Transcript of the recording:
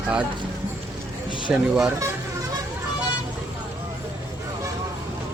आज शनिवार.